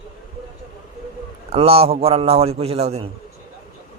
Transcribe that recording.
আল্লাহ আকবর, আল্লাহ আকবর কইছিল ওদিন।